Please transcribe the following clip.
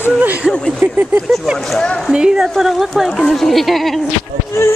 So you could go in here. Put your arms up. Maybe that's what it'll look like in a few years. Okay.